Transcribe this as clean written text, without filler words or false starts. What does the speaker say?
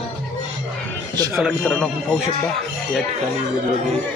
तर चला मित्रांनो, आपण पाहू शकता या ठिकाणी वेगवेगळे.